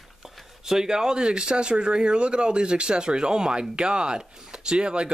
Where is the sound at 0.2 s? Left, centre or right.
Centre.